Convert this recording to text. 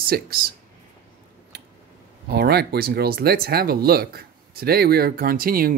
6. All right, boys and girls, let's have a look. Today we are continuing